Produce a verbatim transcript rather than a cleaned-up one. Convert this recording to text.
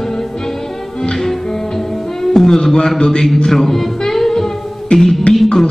Uno sguardo dentro ed il piccolo